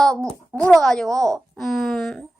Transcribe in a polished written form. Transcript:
물어가지고.